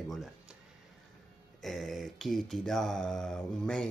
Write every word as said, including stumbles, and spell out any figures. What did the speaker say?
Eh, chi ti dà un